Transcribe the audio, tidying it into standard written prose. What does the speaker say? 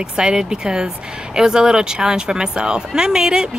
Excited because it was a little challenge for myself and I made it.